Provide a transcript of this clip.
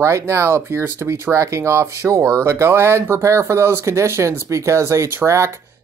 Right now appears to be tracking offshore, but go ahead and prepare for those conditions because a track